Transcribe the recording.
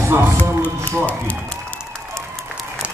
Na célula de choque.